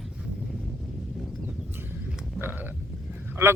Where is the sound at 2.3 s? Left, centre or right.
Right.